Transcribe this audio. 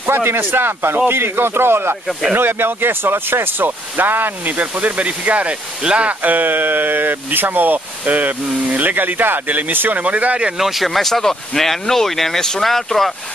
Quanti ne stampano? Chi li controlla? Noi abbiamo chiesto l'accesso da anni per poter verificare la legalità dell'emissione monetaria, non c'è mai stato né a noi né a nessun altro.